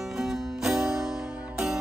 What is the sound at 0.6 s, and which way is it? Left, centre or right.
Music, centre.